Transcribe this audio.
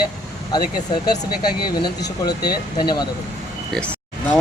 ಅದಕ್ಕೆ ಸಹಕರಿಸಬೇಕಾಗಿ ವಿನಂತಿಸಿಕೊಳ್ಳುತ್ತೇವೆ. ಧನ್ಯವಾದಗಳು. ಎಸ್. ನಾವು.